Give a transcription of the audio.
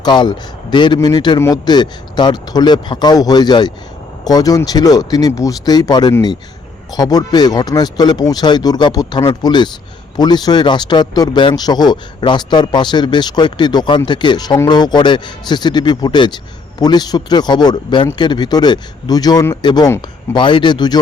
কাল। 1.5 মিনিটের মধ্যে তার থলে ফাঁকাও হয়ে যায়। কজন ছিল তিনি বুঝতেই পারেননি। খবর পেয়ে ঘটনাস্থলে পৌঁছায় দুর্গাপুর থানার পুলিশ। পুলিশ ওই রাষ্ট্রায়ত্ত ব্যাংক সহ রাস্তার পাশের বেশ কয়েকটি দোকান থেকে সংগ্রহ করে CCTV footage. Police সূত্রে খবর, ব্যাংকের ভিতরে দুজন এবং বাইরে দুজন।